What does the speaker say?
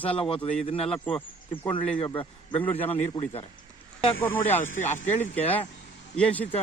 ಎಲ್ಲ ಹೋಗ್ತದೆ. ಇದನ್ನೆಲ್ಲ ತಿಪ್ಕೊಂಡಳ್ಳಿ ಬೆಂಗಳೂರು ಜನ ನೀರು ಕುಡಿತಾರೆ. ಯಾಕೋ ನೋಡಿ, ಅಷ್ಟು ಅಷ್ಟು ಹೇಳಿದ್ಕೆ ಏನು.